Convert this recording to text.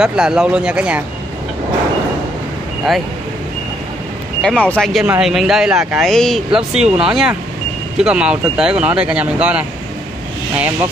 Rất là lâu luôn nha cả nhà. Đây, cái màu xanh trên màn hình mình đây là cái lớp siêu của nó nha, chứ còn màu thực tế của nó đây cả nhà mình coi này. Này em bóc.